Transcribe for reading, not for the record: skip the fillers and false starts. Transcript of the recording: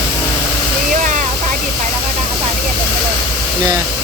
ดีว่าเอาทรายดิบไปแล้วก็เอาทรายละเอียดลงไปเลย เนี่ย